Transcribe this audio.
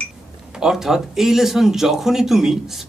অর্থাৎ এই লেসন যখনই তুমি